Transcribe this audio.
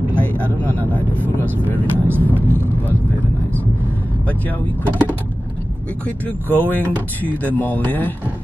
I don't wanna lie, the food was very nice, bro. It was very nice. But yeah, we quickly going to the mall, yeah.